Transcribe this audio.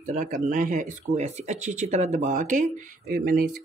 तरह करना है इसको ऐसी अच्छी अच्छी तरह दबा के मैंने।